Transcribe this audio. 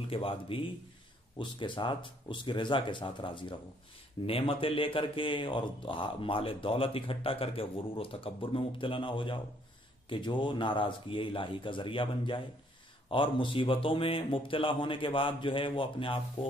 के बाद भी उसके साथ, उसकी रज़ा के साथ राज़ी रहो। नेमतें लेकर के और माल दौलत इकट्ठा करके गुरूर और तकब्बुर में मुब्तला ना हो जाओ कि जो नाराज़गी इलाही का ज़रिया बन जाए। और मुसीबतों में मुब्तला होने के बाद जो है वो अपने आप को।